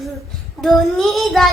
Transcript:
दोन्ही.